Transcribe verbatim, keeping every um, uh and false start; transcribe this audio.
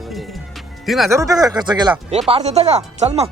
तीन हजार रुपये खर्च केला. हे पार्थ येतं का? चल मग.